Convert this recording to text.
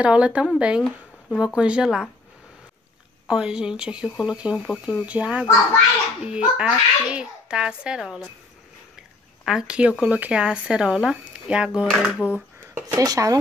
Acerola também, vou congelar. Ó, gente, aqui eu coloquei um pouquinho de água e aqui tá a acerola. Aqui eu coloquei a acerola e agora eu vou fechar. Não.